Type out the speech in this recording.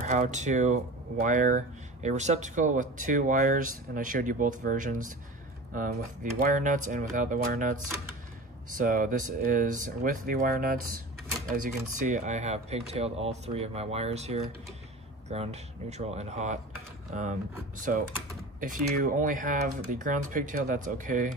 How to wire a receptacle with two wires, and I showed you both versions with the wire nuts and without the wire nuts. So this is with the wire nuts. As you can see, I have pigtailed all three of my wires here, ground, neutral, and hot. So if you only have the grounds pigtail, that's okay.